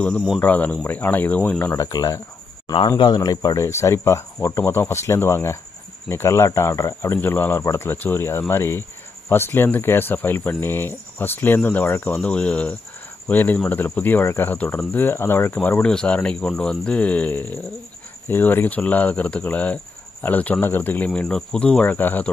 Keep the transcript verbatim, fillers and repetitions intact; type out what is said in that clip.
வந்து மூன்றாவது அணுகுமுறை. ஆனால் இதுவும் இன்னும் நடக்கலை. நான்காவது நிலைப்பாடு, சரிப்பா ஒட்டுமொத்தம் ஃபஸ்ட்லேருந்து வாங்க, நீ கல்லாட்டம் ஆடுற அப்படின்னு சொல்லுவாங்க ஒரு படத்தில் சூரி. அது மாதிரி ஃபஸ்ட்லேருந்து கேஸை ஃபைல் பண்ணி ஃபஸ்ட்லேருந்து அந்த வழக்கை வந்து உயர்நீதிமன்றத்தில் புதிய வழக்காக தொடர்ந்து அந்த வழக்கை மறுபடியும் விசாரணைக்கு கொண்டு வந்து இது வரைக்கும் சொல்லாத கருத்துக்களை அல்லது சொன்ன கருத்துக்களை மீண்டும் புது வழக்காக.